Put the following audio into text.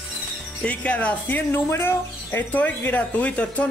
Y cada 100 números, esto es gratuito, esto